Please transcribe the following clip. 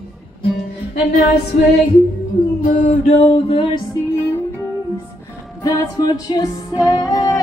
And I swear you moved overseas. That's what you said.